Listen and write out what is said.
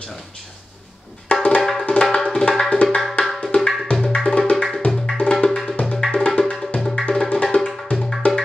Challenge.